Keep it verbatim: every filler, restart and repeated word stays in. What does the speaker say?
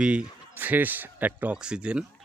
Fresh একটা oxygen.